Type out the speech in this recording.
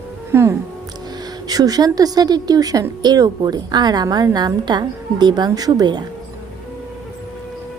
হুম, সুশান্ত স্যারের টিউশন এর ওপরে। আর আমার নামটা দেবাংশু বেরা।